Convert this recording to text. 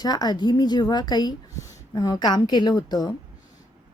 आधी मी जेव्हा काही काम केलं होतं.